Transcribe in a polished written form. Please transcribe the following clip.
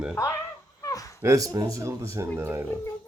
Resmen sıkıldı senden hayvan.